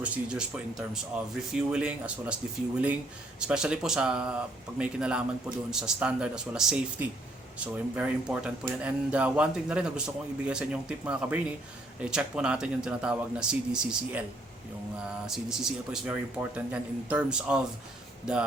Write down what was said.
Procedures po in terms of refueling as well as defueling, especially po sa pag may kinalaman po doon sa standard as well as safety. So, very important po yan. And one thing na rin na gusto kong ibigay sa inyong tip, mga kabrainy, eh, check po natin yung tinatawag na CDCCL. Yung CDCCL po is very important yan in terms of the